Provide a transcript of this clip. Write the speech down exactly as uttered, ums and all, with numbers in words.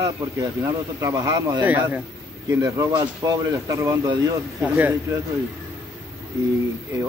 Porque al final nosotros trabajamos, además, sí, quien le roba al pobre le está robando a Dios. Siempre he dicho eso y, y eh,